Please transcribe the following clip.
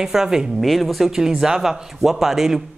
Infravermelho, você utilizava o aparelho.